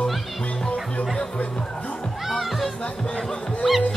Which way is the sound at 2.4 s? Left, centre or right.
Centre.